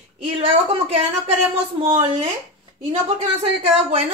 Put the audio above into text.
Y luego como que ya no queremos mole. Y no porque no se haya quedado bueno,